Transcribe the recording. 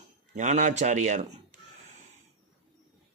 ஞானாச்சாரியார்.